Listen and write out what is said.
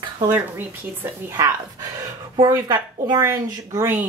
Color repeats that we have, where we've got orange, green,